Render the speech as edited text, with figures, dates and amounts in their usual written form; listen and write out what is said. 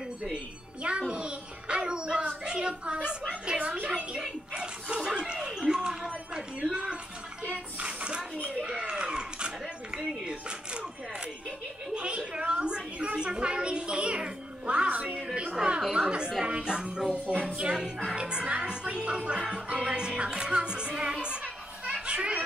Yummy! I love Cheeto Puffs. Here, let me help you. You're right, Maggie. Look, it's sunny again. And everything is okay. Hey, girls. You girls are finally here. Wow, you brought a lot of snacks. Yep, it's not a sleepover unless you have tons of snacks. True.